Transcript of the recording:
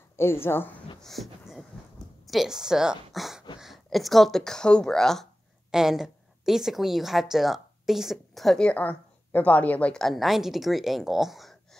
Is this. It's called the Cobra, and basically you have to put your body at like a 90-degree angle.